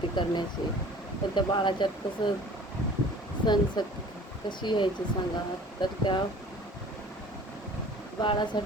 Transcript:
करण्याची. पण त्या बाळाच्यात कसं सहनशक्ती कशी यायची सांगा? तर त्या बाळासाठी.